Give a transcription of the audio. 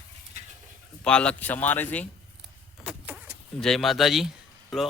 પાલક સમારે છે. જય માતાજી.